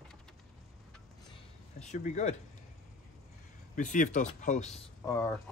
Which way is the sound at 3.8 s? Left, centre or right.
Left.